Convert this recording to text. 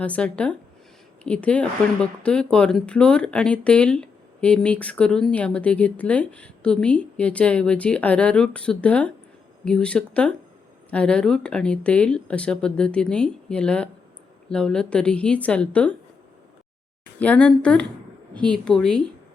हा साठा इथे आपण बघतोय कॉर्नफ्लोअर आणि तेल हे मिक्स करून यामध्ये घेतलं आहे. तुम्ही याच्याऐवजी आरारूटसुद्धा घेऊ शकता. आरारूट आणि तेल अशा पद्धतीने याला लावलं तरीही चालतं. यानंतर ही पोळी.